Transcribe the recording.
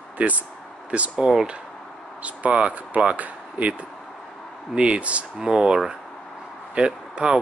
This old spark plug, it needs more power.